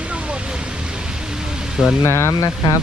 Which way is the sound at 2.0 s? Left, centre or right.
Left.